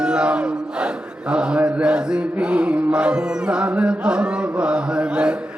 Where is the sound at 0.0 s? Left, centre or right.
Centre.